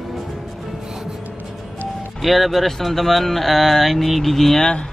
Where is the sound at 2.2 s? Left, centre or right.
Centre.